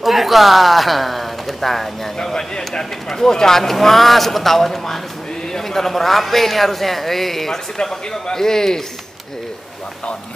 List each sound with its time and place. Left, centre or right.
0.0 s a woman's voice: centre
2.1 s a man's voice: left